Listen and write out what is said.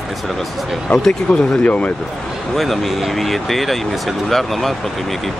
Eso es lo que sucedió. ¿A usted qué cosas han llevado, maestro? Bueno, mi billetera y mi celular nomás, porque mi equipo.